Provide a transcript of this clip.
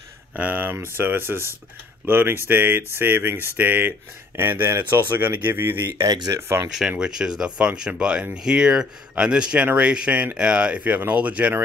So it's this loading state, saving state, and then it's also going to give you the exit function, which is the function button here on this generation. If you have an older generation,